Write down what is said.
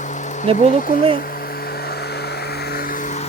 Не було коли.